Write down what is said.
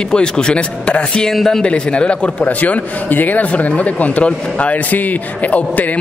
Tipo de discusiones trasciendan del escenario de la corporación y lleguen a los organismos de control a ver si obtenemos.